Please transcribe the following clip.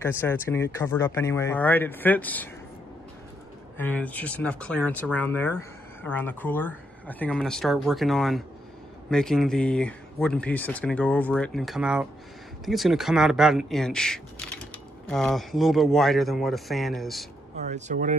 Like I said, it's gonna get covered up anyway. All right, it fits. And it's just enough clearance around there, around the cooler. I think I'm gonna start working on making the wooden piece that's gonna go over it and come out. I think it's gonna come out about an inch, a little bit wider than what a fan is. All right, so what I